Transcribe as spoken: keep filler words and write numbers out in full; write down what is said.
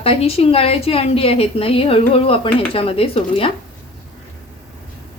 आता ही शिंगाळ्याची अंडी आहेत ना, ही हळूहळू आपण ह्याच्यामध्ये सोडूया.